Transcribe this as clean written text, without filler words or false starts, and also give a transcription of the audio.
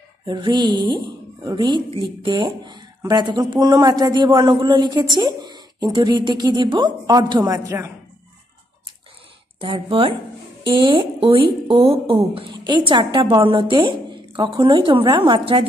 রি, রি লিখতে আমরা এতক্ষণ পূর্ণ মাত্রা দিয়ে বর্ণগুলো লিখেছি, কিন্তু রিতে কি দিব? অর্ধমাত্রা। তারপর এ, ঐ, ও, ঔ এই চারটা বর্ণতে কখনোই তোমরা মাত্রা।